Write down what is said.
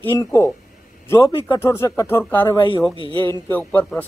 इनको जो भी कठोर से कठोर कार्रवाई होगी ये इनके ऊपर।